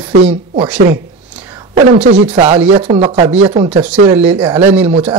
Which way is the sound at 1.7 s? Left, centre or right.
Right.